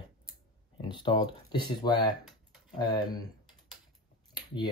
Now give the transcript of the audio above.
Installed. This is where